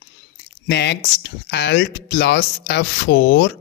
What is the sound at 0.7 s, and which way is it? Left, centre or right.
Speech, left.